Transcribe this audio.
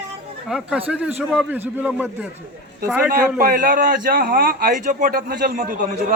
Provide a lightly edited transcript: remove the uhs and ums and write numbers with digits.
हा, कशाच्या हिशोबा बीजेपीला मत द्यायचं? काय तसं नाही, ठेवलं? पहिला राजा हा आईच्या पोटातनं जन्मत होता, म्हणजे.